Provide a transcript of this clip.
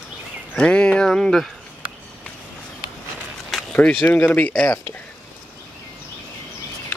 And pretty soon gonna be after.